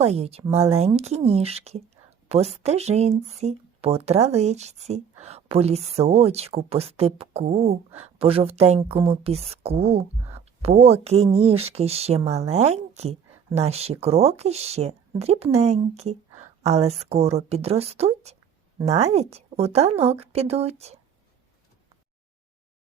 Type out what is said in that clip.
Тупають маленькі ніжки по стежинці, по травичці, по лісочку, по степку, по жовтенькому піску. Поки ніжки ще маленькі, наші кроки ще дрібненькі, але скоро підростуть, навіть у танок підуть.